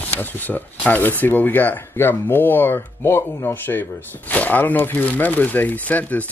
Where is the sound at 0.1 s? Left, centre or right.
Left.